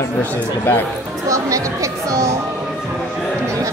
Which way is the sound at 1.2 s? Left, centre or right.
Right.